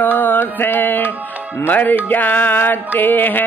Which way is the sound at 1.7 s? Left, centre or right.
Left.